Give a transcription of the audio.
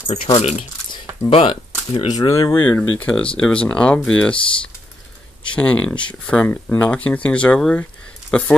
Retarded. But it was really weird because it was an obvious change from knocking things over. Before.